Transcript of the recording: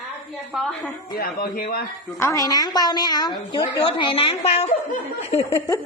เป่า อีหล่าเป่าเค้กวะ เอาให้นางเป่าเนี่ย เอาจุดจุดให้นางเป่า